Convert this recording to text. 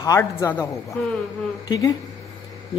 Hard ज़्यादा होगा। ठीक है।